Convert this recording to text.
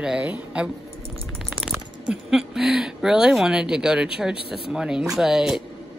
I really wanted to go to church this morning, but